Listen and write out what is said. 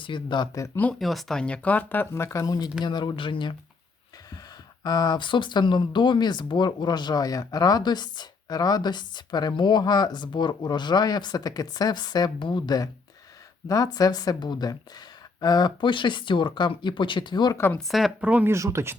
Віддати. Ну і остання карта накануне дня народження. В собственном доме сбор урожая. Радость, радость, перемога, сбор урожая. Все-таки це все буде. Да, це все буде. По шестеркам і по четверкам це проміжуточний.